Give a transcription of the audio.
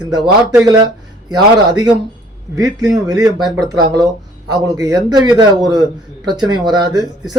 இந்த வார்த்தைகளை யார் அதிகம் வீட்லேயும் வெளியும் பயன்படுத்துகிறாங்களோ அவங்களுக்கு எந்தவித ஒரு பிரச்சனையும் வராது.